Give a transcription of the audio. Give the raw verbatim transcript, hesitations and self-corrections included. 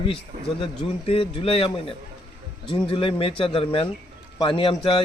वीस जवळजवळ जून ते जुलै या महिन्यात, जून, जुलै, मेच्या दरम्यान पाणी आमच्या.